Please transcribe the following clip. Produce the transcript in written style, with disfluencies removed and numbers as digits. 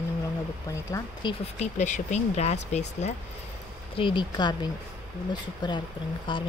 வேணுங்கிறவங்க புக் பண்ணிக்கலாம். 350 plus shipping. பிராஸ் பேஸில் 3D carving இவ்வளோ சூப்பராக இருக்குங்க. கார்விங்.